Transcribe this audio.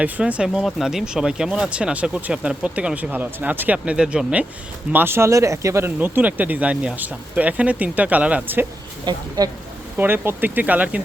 Hi friends, আমি মোহাম্মদ নাদিম। সবাই কেমন আছেন? আশা করছি আপনারা প্রত্যেক অংশে ভালো আছেন। আজকে আপনাদের জন্য মাশালের একেবারে নতুন একটা ডিজাইন নিয়ে আসলাম। তো এখানে তিনটা কালার আছে, এক এক করে প্রত্যেকটি কালার কিন্তু।